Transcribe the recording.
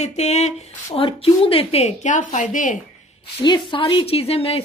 देते हैं और क्यों देते हैं, क्या फ़ायदे हैं, ये सारी चीज़ें मैं।